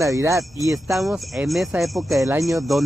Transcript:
Navidad y estamos en esa época del año donde